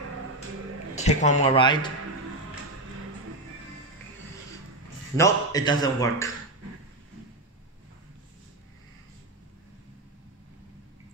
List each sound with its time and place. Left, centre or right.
0.9 s a man's voice: left
5.1 s a man's voice: centre